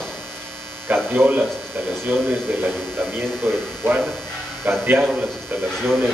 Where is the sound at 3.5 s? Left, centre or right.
Right.